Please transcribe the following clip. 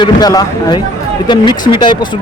रुपयाला आहे. इथे मिक्स मिठाई.